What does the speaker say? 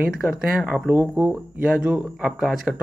उम्मीद करते हैं आप लोगों को यह जो आपका आज का।